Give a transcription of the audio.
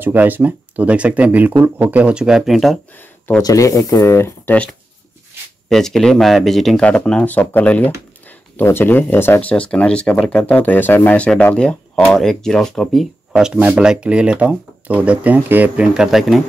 चुका है इसमें। तो देख सकते हैं बिल्कुल ओके हो चुका है प्रिंटर। तो चलिए एक टेस्ट पेज के लिए मैं विजिटिंग कार्ड अपना शॉप का ले लिया। तो चलिए ए साइड से स्कैनर इसका वर्क करता है, तो ए साइड मैं इसे डाल दिया और एक xerox copy first मैं ब्लैक के लिए लेता हूँ। तो देखते हैं कि ये प्रिंट करता है कि नहीं।